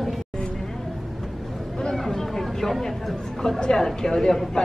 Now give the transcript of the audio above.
こっちは協力。